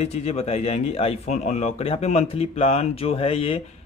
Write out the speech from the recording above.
चीज़ें बताई जाएंगी। आईफोन अनलॉकर, यहाँ पे मंथली प्लान जो है ये